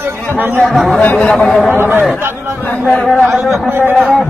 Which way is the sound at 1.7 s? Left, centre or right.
Right.